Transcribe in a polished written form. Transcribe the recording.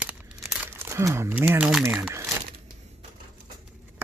Oh, man, oh, man.